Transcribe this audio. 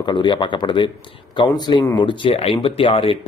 கல்லூரியாக பார்க்கப்படுது. கவுன்சிலிங் முடிச்சு 56 8.